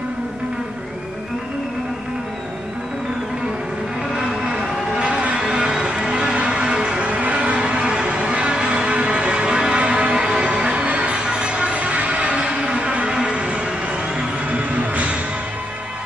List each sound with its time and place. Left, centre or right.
4.1 s vehicle: centre
5.4 s music: centre
7.1 s a sound: right
11.2 s music: centre